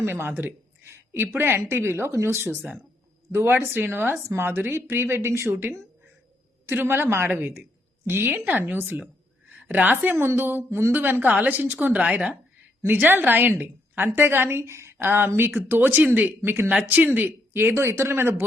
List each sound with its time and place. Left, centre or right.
0.0 s speech: right
3.3 s a woman's voice: right
15.0 s speech: right
16.4 s speech: right
16.8 s speech: right